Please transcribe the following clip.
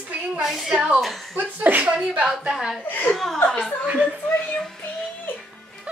Being myself. What's so funny about that? That's where you pee.